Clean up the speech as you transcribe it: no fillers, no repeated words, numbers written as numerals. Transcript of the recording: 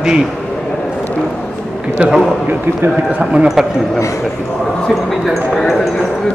Jadi kita tidak sama dengan parti, bukan parti. Datuk Seri mengenai.